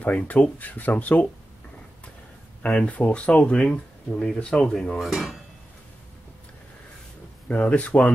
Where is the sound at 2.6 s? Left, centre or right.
Centre.